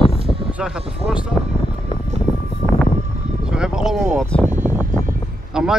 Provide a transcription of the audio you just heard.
Zij gaat ervoor staan. Zo hebben we allemaal wat. Aan mij.